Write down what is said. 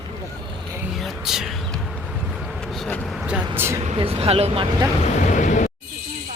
এই হচ্ছে সব যাচ্ছে, বেশ ভালো মাঠটা।